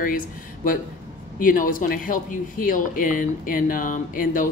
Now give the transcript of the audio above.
Areas, but you know, it's going to help you heal in those.